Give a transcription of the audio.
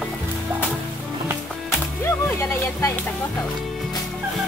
Yujú, ya le está esta cosa.